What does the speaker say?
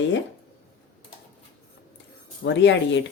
લઈએ. વરિયાળી એડ.